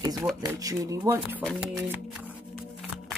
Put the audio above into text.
is what they truly want from you.